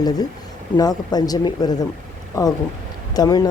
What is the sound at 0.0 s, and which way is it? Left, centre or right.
Speech, centre.